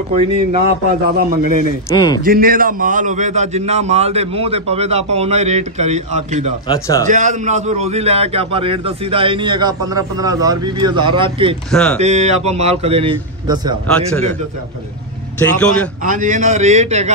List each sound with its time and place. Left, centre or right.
0.1 s a man's voice: right
1.1 s a man's voice: right
1.9 s speech: centre
2.2 s a man's voice: right
6.7 s speech: centre
7.1 s a man's voice: right
11.7 s speech: centre
12.0 s a man's voice: right
13.8 s speech: centre
15.3 s speech: centre
16.0 s a man's voice: right